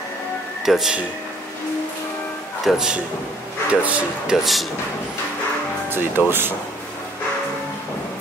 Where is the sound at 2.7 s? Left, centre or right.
Centre.